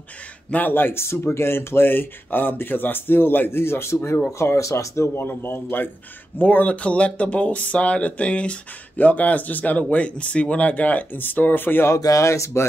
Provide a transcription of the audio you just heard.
Not like super gameplay, because I still like these are superhero cards, so I still want them on like more on the collectible side of things. Y'all guys just gotta wait and see what I got in store for y'all guys. But